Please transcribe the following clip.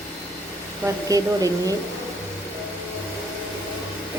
Work ചെയ്ത് തുടങ്ങി.